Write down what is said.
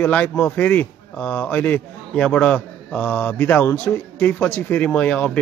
यो live म फेरि अहिले यहाँबाट बिदा हुन्छु। केही पछि फेरि म यहाँ अपडेट।